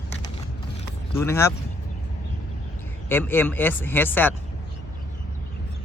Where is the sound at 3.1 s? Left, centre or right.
Centre.